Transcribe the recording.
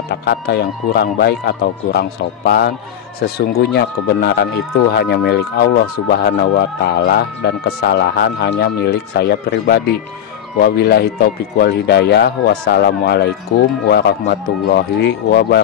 Kata-kata yang kurang baik atau kurang sopan. Sesungguhnya kebenaran itu hanya milik Allah Subhanahu wa Ta'ala dan kesalahan hanya milik saya pribadi. Wabillahi taufiq wal hidayah. Wassalamualaikum warahmatullahi wabarakatuh.